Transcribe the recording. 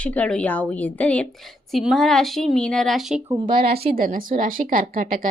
ರಾಶಿಗಳು ಯಾವುವು ಎಂದರೆ ಸಿಂಹರಾಶಿ, ಮೀನರಾಶಿ, ಕುಂಭರಾಶಿ, ಧನಸ್ಸು ರಾಶಿ, ಕರ್ಕಾಟಕ.